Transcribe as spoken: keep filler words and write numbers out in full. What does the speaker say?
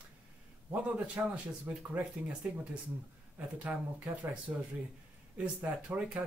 One of the challenges with correcting astigmatism at the time of cataract surgery is that toric.